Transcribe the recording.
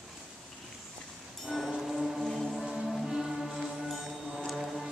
(no speech)